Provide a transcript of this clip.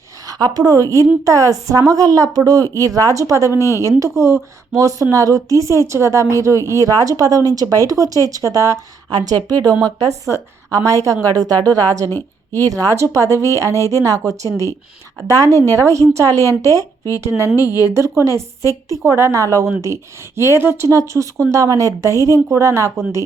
అప్పుడు ఇంత శ్రమగల్లప్పుడు ఈ రాజు పదవిని ఎందుకు మోస్తున్నారు? తీసేయచ్చు కదా, మీరు ఈ రాజు పదవి నుంచి బయటకు వచ్చేయచ్చు కదా అని చెప్పి డొమక్టస్ అమాయకంగా అడుగుతాడు రాజుని. ఈ రాజు పదవి అనేది నాకు వచ్చింది, దాన్ని నిర్వహించాలి అంటే వీటినన్నీ ఎదుర్కొనే శక్తి కూడా నాలో ఉంది, ఏదొచ్చినా చూసుకుందామనే ధైర్యం కూడా నాకుంది.